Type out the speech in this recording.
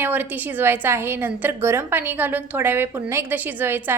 वरती शिजवायचं आहे. नंतर गरम पाणी घालून थोडा वेळ पुन्हा एकदा शिजवायचं.